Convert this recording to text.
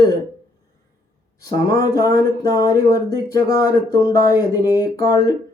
സമാധാനത്താലെ വർദ്ധിച്ച കാലത്തുണ്ടായതിനേക്കാൾ.